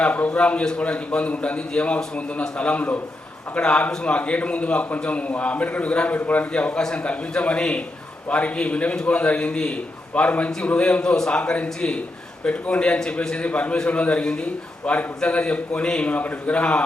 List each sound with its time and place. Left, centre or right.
0.0 s a man's voice: left